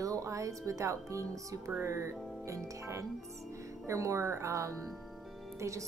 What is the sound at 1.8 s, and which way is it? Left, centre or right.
Speech, right.